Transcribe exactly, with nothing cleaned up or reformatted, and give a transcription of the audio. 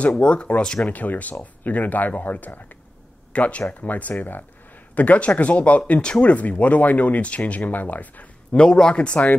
At work, or else you're gonna kill yourself. You're gonna die of a heart attack. Gut check might say that. The gut check is all about intuitively, what do I know needs changing in my life? No rocket science.